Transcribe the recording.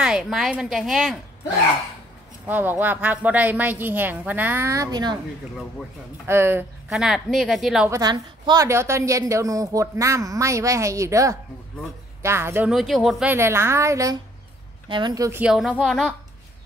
ไม้มันจะแห้ง พ่อบอกว่าพักบ่ได้ไม้จีแห้งพะนะพี่น้อง นี่ก็เราบ่ทัน เออ ขนาดนี่ก็ที่เราประทานพ่อเดี๋ยวตอนเย็นเดี๋ยวหนูหดน้ำไม้ไว้ให้อีกเด้อ หดรถ จ้าเดี๋ยวหนูจะหดไว้หลายๆเลยให้มันเขียวๆเนาะพ่อเนาะ